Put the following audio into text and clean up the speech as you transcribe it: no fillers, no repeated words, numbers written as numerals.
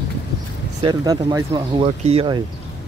Célio Dantas, mais uma rua aqui, ó.